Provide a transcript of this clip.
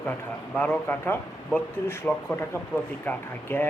কাঠা, 12 কাঠা 32 লক্ষ টাকা প্রতি কাঠা।